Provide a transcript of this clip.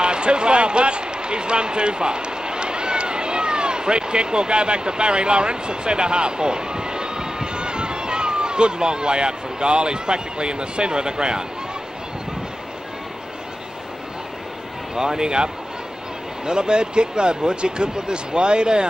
Too far, Butch. He's run too far. Free kick will go back to Barry Lawrence at centre half forward. Good long way out from goal. He's practically in the centre of the ground. Lining up. Not a bad kick though, Butch. He could put this way down.